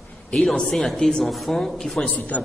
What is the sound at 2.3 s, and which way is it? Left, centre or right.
Speech, left.